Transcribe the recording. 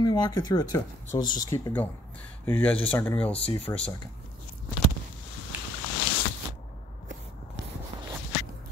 Let me walk you through it too. So let's just keep it going. You guys just aren't going to be able to see for a second.